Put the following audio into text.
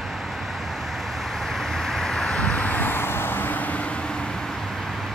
(no speech)